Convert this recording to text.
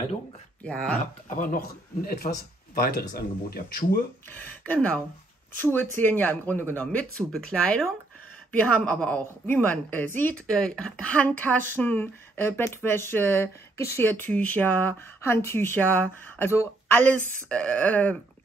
Ja. Ihr habt aber noch ein etwas weiteres Angebot. Ihr habt Schuhe. Genau. Schuhe zählen ja im Grunde genommen mit zu Bekleidung. Wir haben aber auch, wie man sieht, Handtaschen, Bettwäsche, Geschirrtücher, Handtücher, also alles.